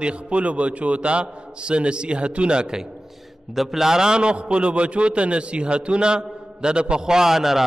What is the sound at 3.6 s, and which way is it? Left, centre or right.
A man's voice, centre.